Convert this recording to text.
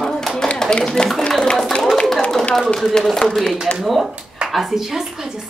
Конечно, инструмент у вас не очень такой хороший для выступления, но... А сейчас, Катя,